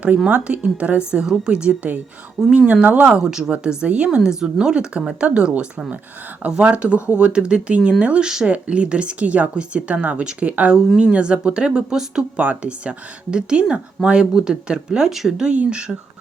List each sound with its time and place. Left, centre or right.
0.3 s speech: right
3.1 s speech: centre
4.2 s speech: centre
12.4 s speech: right
15.1 s speech: centre
15.4 s speech: centre